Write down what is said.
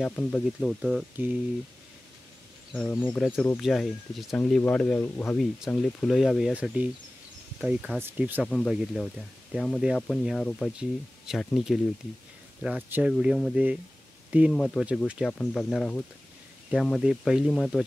आपण बघितलं होतं की मोगऱ्याचं रोप जे आहे त्याची चांगली वाढ व्हावी, चांगले फुलं यावे यासाठी काही खास टिप्स आपण बघितल्या होत्या. त्यामध्ये आपण ह्या रोपाची छाटणी केली होती. तर आजच्या व्हिडिओमध्ये तीन महत्त्वाच्या गोष्टी आपण बघणार आहोत. त्यामध्ये पहिली महत्त्वाची